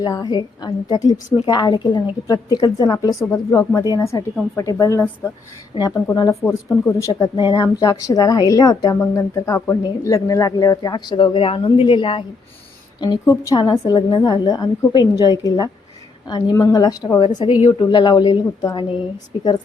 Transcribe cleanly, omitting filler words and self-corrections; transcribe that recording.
आहे आणि त्या क्लिप्स मी काय ॲड केल्या नाही की प्रत्येकच जण आपल्यासोबत ब्लॉगमध्ये येण्यासाठी कम्फर्टेबल नसतं आणि आपण कोणाला फोर्स पण करू शकत नाही. आणि आमच्या अक्षदा राहिल्या होत्या, मग नंतर काकूंनी लग्न लागल्यावरती अक्षदा वगैरे आणून दिलेल्या आहे आणि खूप छान असं लग्न झालं. आम्ही खूप एन्जॉय केला आणि मंगलाष्टक वगैरे सगळे यूट्यूबला लावलेलं होतं आणि स्पीकर.